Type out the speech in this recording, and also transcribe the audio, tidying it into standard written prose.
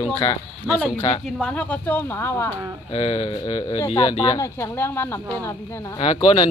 သုင်ၶႃႈ ႁဝ်းလႆႈယူႇလီၵိၼ်ဝၢၼ် ႁဝ်းၵေႃႈၸူမ်းၼႃႇဝႃႈ။ လီဢႃႈ လီဢႃႈ။ ၶႅင်ႁႅင်းမႃးၼမ်တႄႉၼႃႇ ပီၼႆႉၼႃႇ။ ၵေႃႉၼၼ်ႉ